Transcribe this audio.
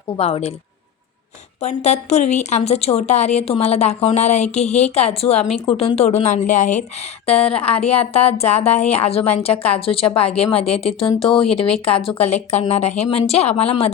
खूप आवडेल. पण तत्पूर्वी आमचं छोटा आर्य तुम्हाला दाखवणार आहे की हे काजू आम्ही कुठून तोडून आणले आहेत. तर आर्य आता जात आहे आजोबांच्या काजूच्या बागेमध्ये, तिथून तो हिरवे काजू कलेक्ट करणार आहे, म्हणजे आम्हाला मदत.